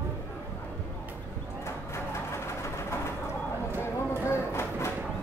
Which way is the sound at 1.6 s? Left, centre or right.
Left.